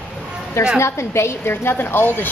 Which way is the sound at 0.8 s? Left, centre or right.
Left.